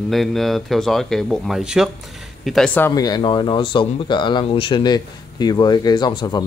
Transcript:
Nên theo dõi cái bộ máy trước. Thì tại sao mình lại nói nó giống với cả A Lange & Söhne? Thì với cái dòng sản phẩm